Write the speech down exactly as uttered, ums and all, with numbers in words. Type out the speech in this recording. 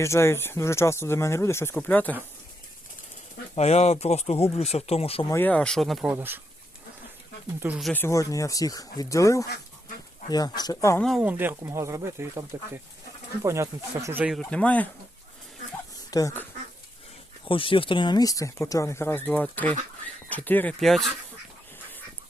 Приїжджають дуже часто до мене люди щось купляти, а я просто гублюся в тому, що моє, а що на продаж. Тож вже сьогодні я всіх відділив. Я ще... А, вона вон дирку могла зробити і там текти. Ну, понятно, так що вже її тут немає. Так. Хоч всі остальні на місці, по чорних раз, два, три, чотири, п'ять.